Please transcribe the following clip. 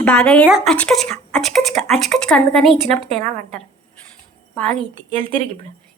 బాగా అయ్యేదా అచికచిక అచికచిక అచికచిక. అందుకని ఇచ్చినప్పుడు తినాలంటారు. బాగా ఇది వెళ్ళి తిరిగి ఇప్పుడు.